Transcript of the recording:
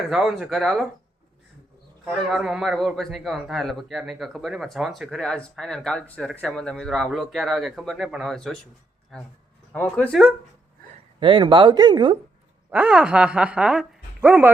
જવાનું છે ઘરે. હાલો, થોડી વારમાં અમારે બહુ પછી નીકળવાનું થાય, એટલે ક્યારે નીકળે ખબર નહીં, પણ જવાનું છે ઘરે આજ ફાઇનલ. કાલ છે રક્ષાબંધન મિત્રો. આ વ્લોગ ક્યારે આવે ખબર નહીં, પણ હવે જોઈશું. હા, હવે ખુશ છું. એ બાવ ક્યાં ગયું? આ હા હા હા, કોણ બાવ?